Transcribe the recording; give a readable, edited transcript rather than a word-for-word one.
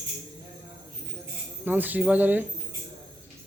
নানশ্রী বাজারে।